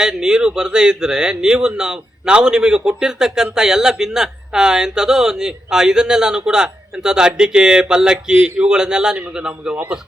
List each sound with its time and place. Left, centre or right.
0.0 s speech: centre